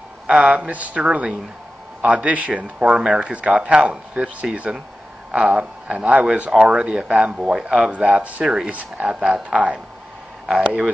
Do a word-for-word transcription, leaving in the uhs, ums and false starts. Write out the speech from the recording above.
Uh, Miss Sterling auditioned for America's Got Talent, fifth season, uh, and I was already a fanboy of that series at that time. Uh, it was.